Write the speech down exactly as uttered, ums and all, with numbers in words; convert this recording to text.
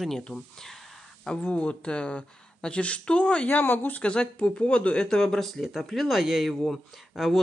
Нету. Вот. Значит, что я могу сказать по поводу этого браслета? Плела я его вот.